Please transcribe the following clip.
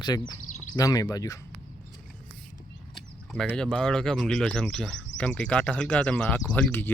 છે ગમે બાજુ. બાકી જો બાવળો કેમ લીલો છમ થયો, કેમ કે કાંટા હલકા હતા, એમાં આખું હલગી ગયું.